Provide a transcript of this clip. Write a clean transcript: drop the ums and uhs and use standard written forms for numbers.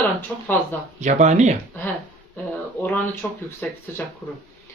Çok fazla. Yabani ya. He, oranı çok yüksek sıcak kuru.